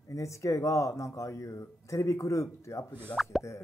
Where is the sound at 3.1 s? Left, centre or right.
Left.